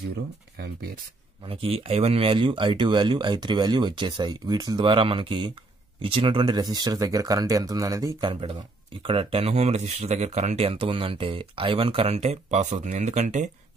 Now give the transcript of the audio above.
0 amperes. మనకి I1 value, I2 value, I3 value వచ్చేసాయి. వీటి ద్వారా మనకి ఇచ్చినటువంటి రెసిస్టర్ దగ్గర కరెంట్ ఎంత ఉందనేది కనిపెడదాం. ఇక్కడ 10 ఓమ్ రెసిస్టర్ దగ్గర కరెంట్ ఎంత ఉందంటే I1 కరెంటే పాస్ అవుతుంది. ఎందుకంటే